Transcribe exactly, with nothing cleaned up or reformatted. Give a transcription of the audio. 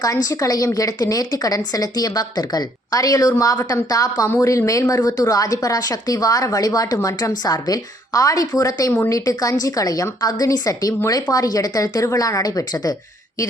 கஞ்சி கலையம் எடுத்து நேர்த்திக்கடன் செலுத்திய பக்தர்கள். அரியலூர் மாவட்டம் தா பமூரில் மேல்மருவத்தூர் ஆதிபராசக்தி வார வழிபாட்டு மன்றம் சார்பில் ஆடிப்பூரத்தை முன்னிட்டு கஞ்சி கலையம், அக்னி சட்டி, முளைப்பாரி எடுத்தல் திருவிழா நடைபெற்றது.